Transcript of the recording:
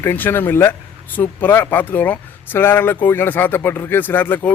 டென்ஷனும் இல்லை. சூப்பராக பார்த்துட்டு வரோம். சில நேரங்களில் கோவில் நட சாத்தப்பட்டிருக்கு, சில நேரத்தில் கோவில்.